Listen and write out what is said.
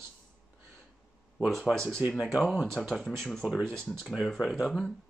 Will the spies succeed in their goal and sabotage the mission before the resistance can overthrow the government?